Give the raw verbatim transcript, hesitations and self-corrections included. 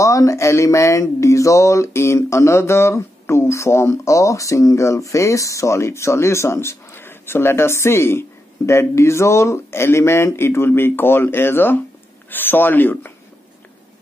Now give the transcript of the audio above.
One element dissolve in another to form a single phase solid solutions. So let us see that dissolved element, it will be called as a solute.